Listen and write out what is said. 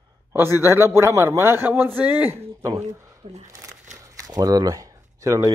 O si traes la pura marmaja, Monse. Toma. Guárdalo ahí. Ciérralo ahí.